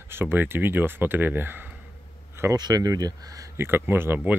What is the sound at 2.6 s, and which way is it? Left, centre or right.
Speech, right.